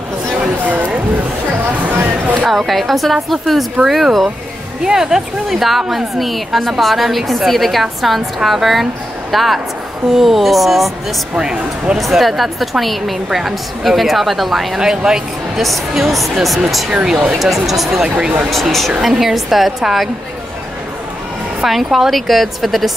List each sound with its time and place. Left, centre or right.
0.7 s a sound: right
2.5 s a woman's voice: centre
4.8 s a woman's voice: centre
11.3 s speech: centre
12.0 s a woman's voice: centre
14.8 s speech: centre
15.5 s a woman's voice: centre
18.0 s speech: right
18.5 s a woman's voice: centre
18.9 s a woman's voice: centre
21.6 s a woman's voice: centre